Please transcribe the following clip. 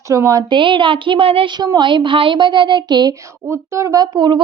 মতে রাখি বাঁধার সময় ভাই বা দাদাকে উত্তর বা পূর্ব।